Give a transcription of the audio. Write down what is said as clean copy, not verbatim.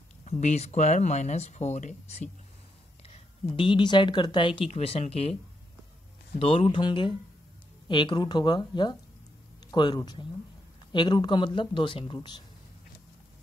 B square minus 4ac। D decide करता है कि इक्वेशन के दो रूट होंगे, एक रूट होगा या कोई रूट नहीं होगा। एक रूट का मतलब दो सेम रूट्स।